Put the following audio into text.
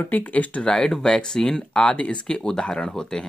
Steroid, vaccine आदि इसके उदाहरण होते हैं।